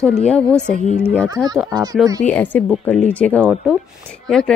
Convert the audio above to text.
लिया वो सही लिया था। तो आप लोग भी ऐसे बुक कर लीजिएगा ऑटो या।